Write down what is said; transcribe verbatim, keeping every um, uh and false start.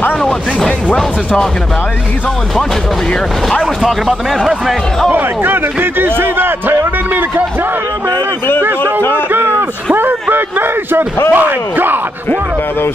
I don't know what Big Dave Wells is talking about. He's all in bunches over here. I was talking about the man's resume. Oh, my goodness, did you see that, Taylor? Didn't mean to cut you. Wait a minute. This don't look good for Big Nation. My God, what a... By those.